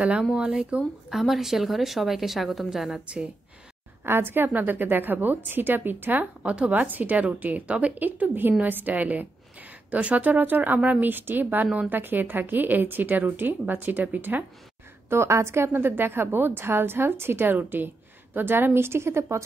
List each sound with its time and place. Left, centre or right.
0.2 s speech: centre
4.0 s a woman's voice: right
15.0 s a woman's voice: right